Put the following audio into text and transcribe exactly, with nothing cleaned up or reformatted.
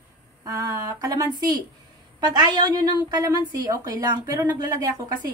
Uh, kalamansi. Pag ayaw nyo ng kalamansi, okay lang. Pero naglalagay ako kasi